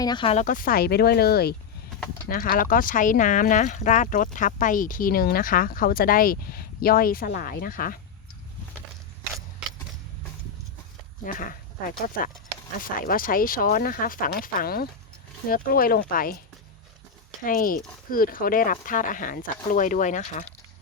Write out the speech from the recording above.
นะคะ แล้วก็ใส่ไปด้วยเลย นะคะ แล้วก็ใช้น้ำนะ ราดรดทับไปอีกทีนึงนะคะ เขาจะได้ย่อยสลายนะคะ นะคะแต่ก็จะอาศัยว่าใช้ช้อนนะคะ ฝังเนื้อกล้วยลงไป ให้พืชเขาได้รับธาตุอาหารจากกล้วยด้วยนะคะ